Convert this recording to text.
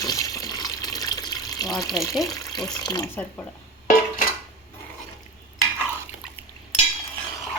Water అయితే పోసుకున్నాం సరిపడా.